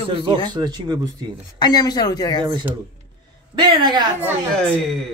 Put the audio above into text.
Questo è il box da 5 bustine. Andiamo ai saluti, ragazzi. Andiamo ai saluti. Bene, ragazzi. Ok.